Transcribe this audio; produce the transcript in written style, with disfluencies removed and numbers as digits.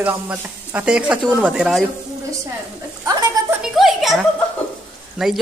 गांव में तो एक सा चून बतेरा आयु। पूरे शहर में आने का तो नहीं कोई कहता तो। नहीं।